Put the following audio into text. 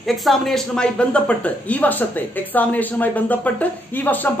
എക്സാമിനേഷനുമായി ബന്ധപ്പെട്ട്, ഈ വർഷത്തെ എക്സാമിനേഷനുമായി ബന്ധപ്പെട്ട് ഈ വർഷം